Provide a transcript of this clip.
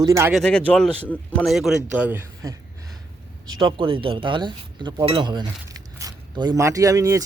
দুদিন আগে থেকে জল মানে এ করে দিতে হবে, হ্যাঁ, স্টপ করে দিতে হবে, তাহলে কিন্তু প্রবলেম হবে না। তো এই মাটি আমি নিয়েছি।